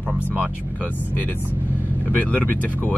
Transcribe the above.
Promise much because it is a little bit difficult.